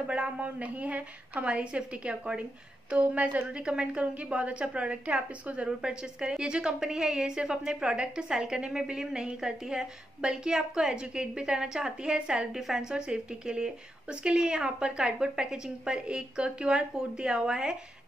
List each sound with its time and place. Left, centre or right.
0.0 s a woman's voice: right